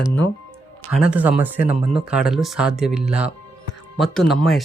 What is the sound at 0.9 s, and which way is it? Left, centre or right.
Speech, centre.